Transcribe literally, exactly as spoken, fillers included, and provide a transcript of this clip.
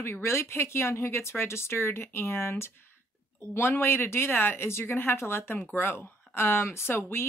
Be really picky on who gets registered, and one way to do that is you're gonna have to let them grow. Um, so we